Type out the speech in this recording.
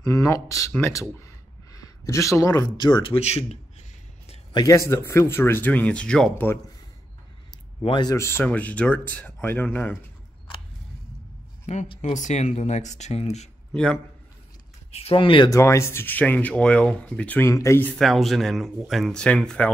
Not metal. It's just a lot of dirt, which should... I guess the filter is doing its job, but why is there so much dirt? I don't know. We'll see in the next change. Yep. Strongly advised to change oil between 8,000 and 10,000.